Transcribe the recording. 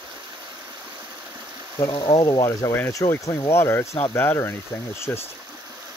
But all the water's that way, and it's really clean water. It's not bad or anything. It's just